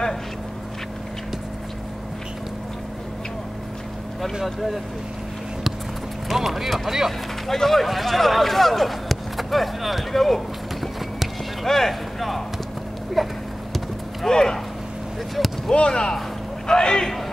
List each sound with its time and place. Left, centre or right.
6.2 s speech: centre
7.5 s speech: centre
13.2 s a sound: centre
14.3 s speech: centre
15.3 s a sound: centre
15.9 s a man's voice: left